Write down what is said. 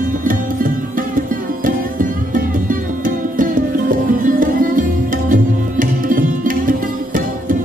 (no speech)